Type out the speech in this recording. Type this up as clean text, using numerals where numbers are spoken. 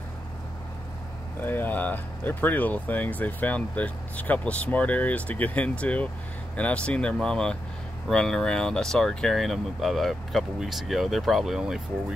They're pretty little things. They found there's a couple of smart areas to get into, and I've seen their mama running around. I saw her carrying them a couple weeks ago. They're probably only 4 weeks.